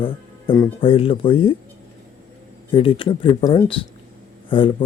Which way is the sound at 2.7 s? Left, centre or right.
Left.